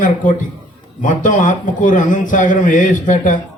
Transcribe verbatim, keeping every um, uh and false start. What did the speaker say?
కోటి మొత్తం ఆత్మకూరు, అనంతసాగరం, ఏఎస్పేట.